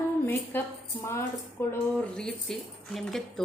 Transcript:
Makeup ಮಾಡ್ಕೊಳ್ಳೋ ರೀತಿ ನಿಮಗೆ.